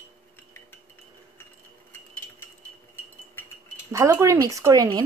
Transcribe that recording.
ভালো করে মিক্স করে নিন।